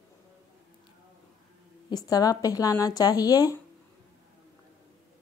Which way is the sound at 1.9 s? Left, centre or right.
Centre.